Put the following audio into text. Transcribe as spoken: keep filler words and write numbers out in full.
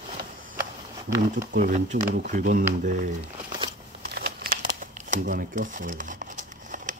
오른쪽 걸 왼쪽으로 긁었는데 중간에 꼈어요.